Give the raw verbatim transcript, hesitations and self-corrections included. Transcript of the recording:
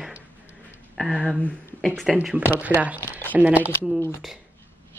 Um, extension plug for that, and then I just moved.